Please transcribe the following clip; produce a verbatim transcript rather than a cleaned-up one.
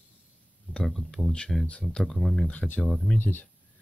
Вот так вот получается. Вот такой момент хотел отметить.